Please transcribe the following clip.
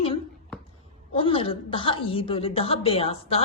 Benim onların daha iyi böyle daha beyaz, daha